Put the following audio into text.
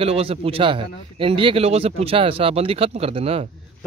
के लोगों से पूछा है, एनडीए के लोगों से पूछा है, शराबबंदी खत्म कर देना।